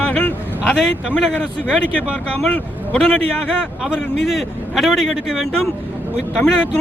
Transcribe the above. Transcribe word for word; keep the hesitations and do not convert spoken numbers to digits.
அதை தமிழக அரசு வேடிக்கை பார்க்காமல் உடனடியாக அவர்கள் மீது நடவடிக்கை எடுக்க வேண்டும். தமிழகத்தினுடைய.